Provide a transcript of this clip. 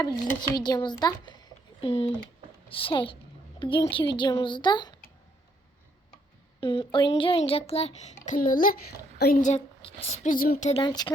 Bugünkü videomuzda Oyuncu Oyuncaklar kanalı oyuncak sürpriz yumurtadan çıkan.